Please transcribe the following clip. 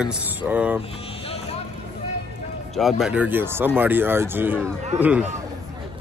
Josh back there getting somebody IG.